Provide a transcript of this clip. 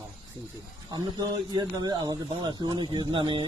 আমরা তো ইয়ের নামে আমাদের বাংলাদেশে অনেকের নামে।